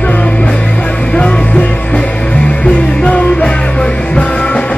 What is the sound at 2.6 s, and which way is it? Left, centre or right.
Music, left.